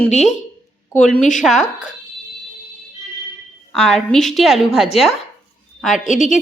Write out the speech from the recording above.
চিংড়ি, কলমি শাক আর মিষ্টি আলু ভাজা। আর এদিকে।